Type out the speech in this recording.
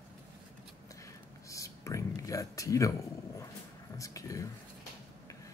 Sprigatito. That's cute.